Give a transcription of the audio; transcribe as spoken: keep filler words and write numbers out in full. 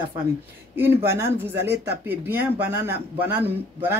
La famille. Une banane, vous allez taper bien banane, banane, banane.